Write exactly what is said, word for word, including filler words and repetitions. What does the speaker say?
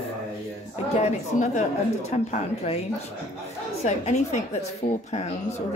Again, it's another under ten pound range. So anything that's four pounds or